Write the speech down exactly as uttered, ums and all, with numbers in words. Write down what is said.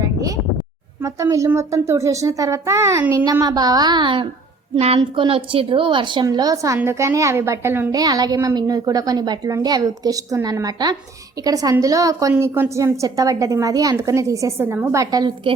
చూడండి. మొత్తం ఇల్లు మొత్తం తుడిచేసిన తర్వాత నిన్న మా బావ నానుకొని వచ్చిర్రు వర్షంలో. సో అందుకని అవి బట్టలు ఉండే, అలాగే మా మిన్ను కూడా కొన్ని బట్టలు ఉండే, అవి ఉతికేస్తున్నాను అనమాట. ఇక్కడ సందులో కొన్ని కొంచెం చెత్త పడ్డది మాది, అందుకనే తీసేస్తున్నాము బట్టలు ఉతికే.